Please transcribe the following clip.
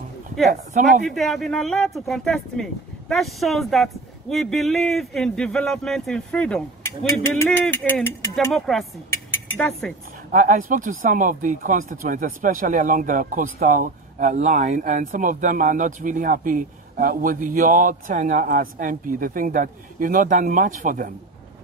Yes, but if they have been allowed to contest me, that shows that we believe in development, in freedom. We believe in democracy. That's it. I spoke to some of the constituents, especially along the coastal line, and some of them are not really happy with your tenure as MP. They think that you've not done much for them.